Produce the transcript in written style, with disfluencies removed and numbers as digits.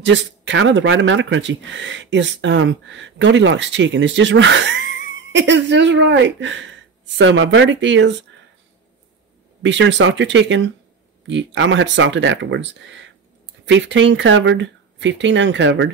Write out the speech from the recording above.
Just kind of the right amount of crunchy. It's Goldilocks chicken. It's just right. It's just right. So my verdict is, be sure and salt your chicken. I'm going to have to salt it afterwards. 15 covered, 15 uncovered.